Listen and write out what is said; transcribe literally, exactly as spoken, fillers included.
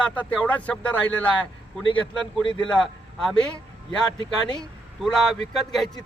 आता तेवढाच शब्द राहिलेला आहे, कुणी घेतलं आणि कुणी दिलं. आम्ही या ठिकाणी तुला विकत घ्यायची.